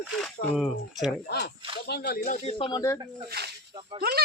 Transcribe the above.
సరే. ఇలా తీస్తామండి.